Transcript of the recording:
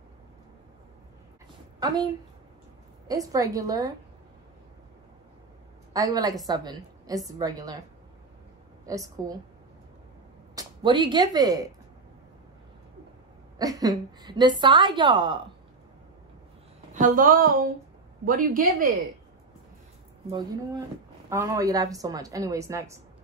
I mean, it's regular. I give it like a 7. It's regular. It's cool. What do you give it? Nasaya. Hello? What do you give it? Well, you know what? I don't know why you're laughing so much. Anyways, next.